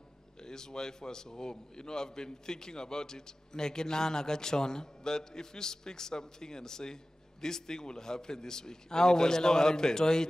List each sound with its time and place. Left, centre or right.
0.4 s a man's voice: centre